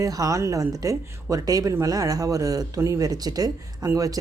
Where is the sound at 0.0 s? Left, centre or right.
Right.